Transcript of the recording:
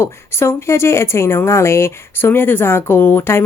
ဆုံးဖြတ်တဲ့အချိန်တုန်းကလည်းစိုးမြတ်သူဇာကိုတိုင်